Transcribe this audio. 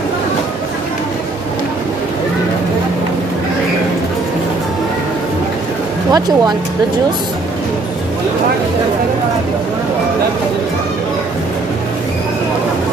What you want? The juice?